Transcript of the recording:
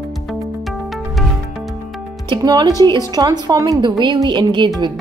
Technology is transforming the way we engage with